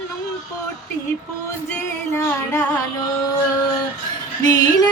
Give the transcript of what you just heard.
പൊട്ടി പൂഞ്ചേലാടാലോ. നീല.